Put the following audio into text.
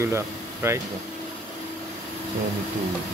Right? So I need to.